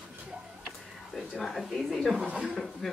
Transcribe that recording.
ဆိုကျွန်မအသေးစိတ်တော့မပြော။